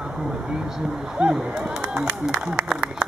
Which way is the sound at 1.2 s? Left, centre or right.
Centre.